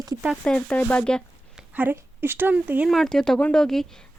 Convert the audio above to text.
ಕಿತ್ತಾಕ್ತಾ ಇರ್ತಾಳೆ ಭಾಗ್ಯ. ಅರೆ, ಇಷ್ಟೊಂದು ಏನು ಮಾಡ್ತೀಯೋ, ತೊಗೊಂಡೋಗಿ.